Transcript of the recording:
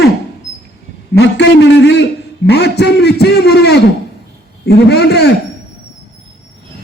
மக்கள் மனதில் மாற்றம் நிச்சயம் உருவாகும். இது போன்ற.